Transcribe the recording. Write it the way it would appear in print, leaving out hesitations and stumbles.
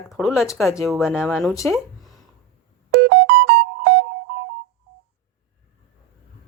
થોડું લચકા જેવું બનાવવાનું છે.